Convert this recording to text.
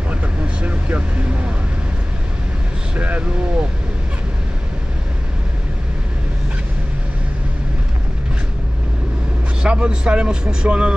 Mano, tá acontecendo o que aqui, mano? Cê é louco. Sábado estaremos funcionando.